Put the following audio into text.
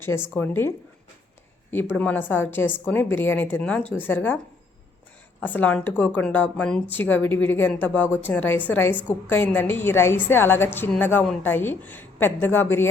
చేసుకోండి. ఇప్పుడు మనం సర్వ్ చేసుకుని బిర్యానీ తిందాం. చూసారుగా, అసలు అంటుకోకుండా మంచిగా విడివిడిగా ఎంత బాగా వచ్చింది rice. Rice cook అయిందండి. ఈ రైసే అలాగా చిన్నగా ఉంటాయి, పెద్దగా బిర్యానీ.